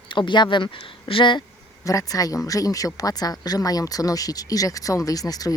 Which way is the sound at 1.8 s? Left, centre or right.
Left.